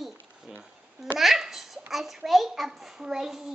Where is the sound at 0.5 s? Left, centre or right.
Right.